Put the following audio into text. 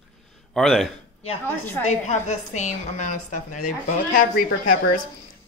Are they? Yeah, they have the same amount of stuff in there. They both have Reaper peppers.